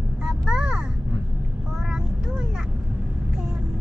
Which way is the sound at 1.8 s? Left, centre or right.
Centre.